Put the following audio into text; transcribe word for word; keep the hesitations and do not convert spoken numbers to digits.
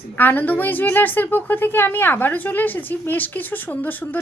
আনন্দময়ী জুয়েলার্সের পক্ষ থেকে আমি আবারও চলে এসেছি বেশ কিছু সুন্দর সুন্দর।